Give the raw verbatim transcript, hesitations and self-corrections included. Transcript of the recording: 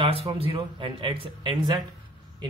Starts from zero and ends, ends at.